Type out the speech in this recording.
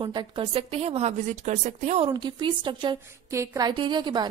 Contact कर सकते हैं, वहां विजिट कर सकते हैं और उनकी फीस स्ट्रक्चर के क्राइटेरिया के बारे।